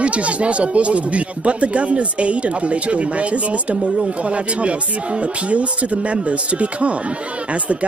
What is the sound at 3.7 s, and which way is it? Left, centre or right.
Speech, right.